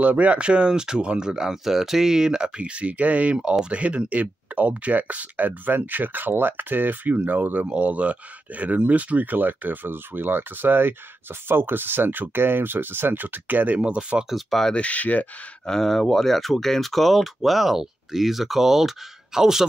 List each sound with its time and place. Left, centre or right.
0.0 s speech: right
13.7 s speech: centre
14.3 s speech: centre
14.7 s speech: left
15.6 s speech: centre